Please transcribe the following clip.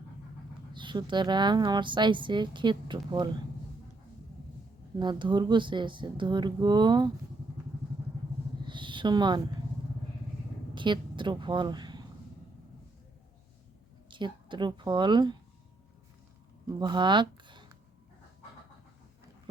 সুতরাং আমার চাইছে ক্ষেত্রফল না দৈর্ঘ্য চেয়েছে, দৈর্ঘ্য সমান ক্ষেত্রফল, ক্ষেত্রফল ভাগ।